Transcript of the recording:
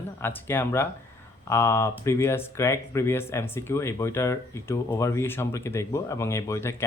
আজকে আমরা previous crack previous MCQ এই বইটার একটু ওভারভিউ সম্পর্কে দেখব এবং এই বইটা।